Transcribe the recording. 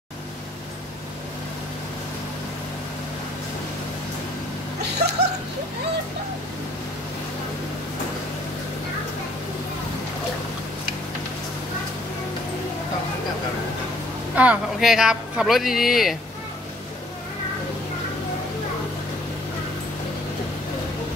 โอเคครับ ขับรถดีๆ